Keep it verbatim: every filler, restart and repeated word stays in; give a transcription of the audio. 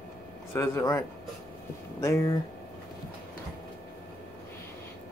Says it right there.